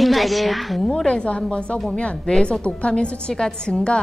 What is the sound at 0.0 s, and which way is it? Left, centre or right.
A woman's voice, centre.